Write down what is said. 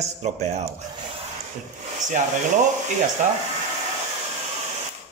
Estropeado. Se arregló y ya está.